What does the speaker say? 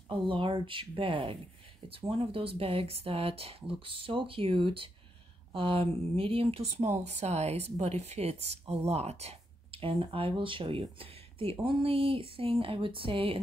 A large bag. It's one of those bags that looks so cute, medium to small size, but it fits a lot. And I will show you. The only thing I would say, and